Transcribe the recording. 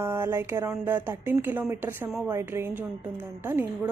Like around 13 kilometres ఏమో wide range ఉంటుందంట. నేను కూడా.